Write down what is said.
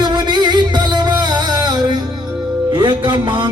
तलवार एका.